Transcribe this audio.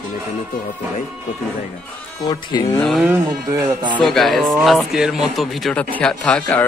এখানে তো হতো ভাই, কঠিন জায়গা, কঠিন। মুখ ধুয়ে যেতাম। সো গাইস, আজকের মতো ভিডিওটা থাক আর।